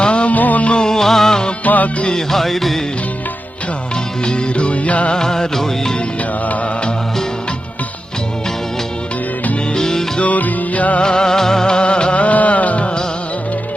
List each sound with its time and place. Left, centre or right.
0.0 s music: left
0.3 s music: left
0.7 s music: centre
1.6 s music: left
2.1 s music: centre
4.3 s music: left
5.1 s music: centre
9.7 s music: centre
10.2 s music: left
11.0 s music of bollywood: centre; by 12.9 s left